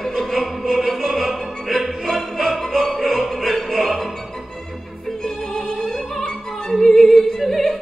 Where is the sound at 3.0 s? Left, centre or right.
Centre.